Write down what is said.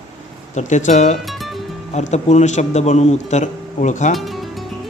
तर त्याचं अर्थपूर्ण शब्द बनवून उत्तर ओळखा.